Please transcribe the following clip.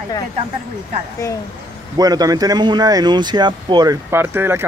Que están perjudicadas. Sí. Bueno, también tenemos una denuncia por parte de la